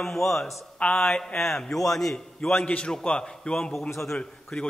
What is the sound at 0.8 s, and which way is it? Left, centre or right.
Speech, left.